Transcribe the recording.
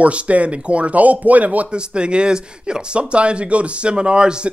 Standing corners. The whole point of what this thing is, you know, sometimes you go to seminars, sit